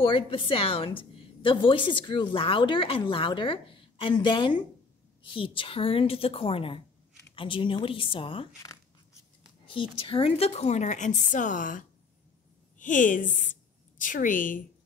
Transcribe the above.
Toward the sound. The voices grew louder and louder, and then he turned the corner. And you know what he saw? He turned the corner and saw his tree.